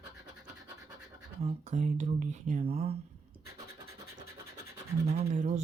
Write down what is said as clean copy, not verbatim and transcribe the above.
Ok, drugich nie ma. Mamy.